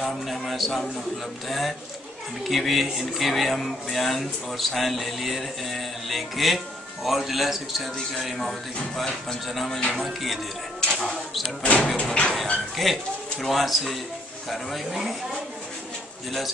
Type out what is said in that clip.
सामने हमारे सामने उपलब्ध हैं। इनकी भी हम बयान और साइन ले लिए लेके और जिला शिक्षा अधिकारी महोदय के पास पंचनामा जमा किए दे रहे हैं। हाँ, सरपंच भी उपलब्ध है यहाँ के, फिर वहाँ से कार्रवाई होगी। जिला।